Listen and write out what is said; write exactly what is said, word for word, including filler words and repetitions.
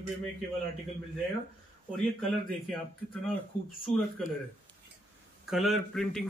रुपये में केवल आर्टिकल मिल जाएगा। और ये कलर देखिए आप, कितना खूबसूरत कलर है, कलर प्रिंटिंग।